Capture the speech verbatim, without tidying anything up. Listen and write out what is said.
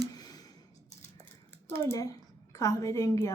Böyle kahverengi.